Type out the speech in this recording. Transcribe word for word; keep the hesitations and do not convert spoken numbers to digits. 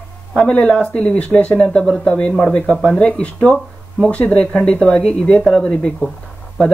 ಆಮೇಲೆ ಲಾಸ್ಟ್ ಇಲ್ಲಿ ವಿಶ್ಲೇಷಣೆ ಅಂತ ಬರುತ್ತವೆ. ಏನು ಮಾಡಬೇಕಪ್ಪ ಅಂದರೆ ಇಷ್ಟು ಮುಗಿಸಿದ್ರೆ ಖಂಡಿತವಾಗಿ ಇದೇ ಥರ ಬರಿಬೇಕು. ಪದ.